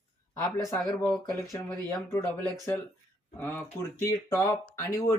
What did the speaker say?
आपल्या सागर भाऊ कलेक्शनमध्ये M to XXL kurti, top आणि.